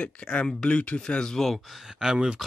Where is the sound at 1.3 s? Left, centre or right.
Centre.